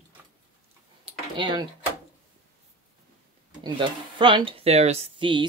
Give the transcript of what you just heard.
And in the front, there's the